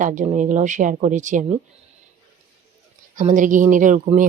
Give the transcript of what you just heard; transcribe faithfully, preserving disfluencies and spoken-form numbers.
তার জন্য এগুলোও শেয়ার করেছি আমি। আমাদের গৃহিণীরা এরকমই।